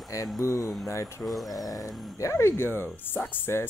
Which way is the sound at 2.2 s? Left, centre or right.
Left.